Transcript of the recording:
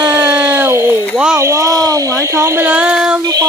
วโอ้ว้าวว้าวหงายท้องไปแล้วทุกค